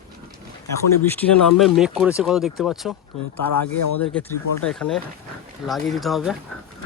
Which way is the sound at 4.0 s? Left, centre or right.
Centre.